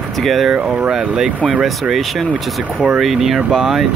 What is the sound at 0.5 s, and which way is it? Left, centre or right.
Speech, centre.